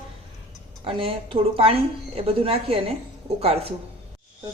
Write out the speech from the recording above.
અને થોડું પાણી એ બધું નાખી અને ઉકાળશું. તો.